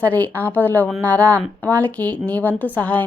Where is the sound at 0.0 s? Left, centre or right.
Left.